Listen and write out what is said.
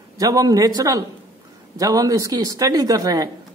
जब हम इसकी स्टडी कर रहे हैं।